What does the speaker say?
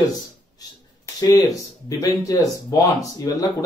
Shares, debentures, bonds ಇವೆಲ್ಲ ಕೂಡ.